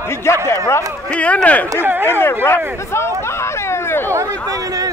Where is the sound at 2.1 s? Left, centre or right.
Left.